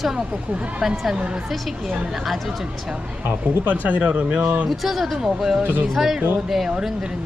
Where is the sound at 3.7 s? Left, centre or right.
Right.